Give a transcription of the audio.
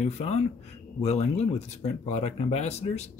New phone. Will England with the Sprint Product Ambassadors.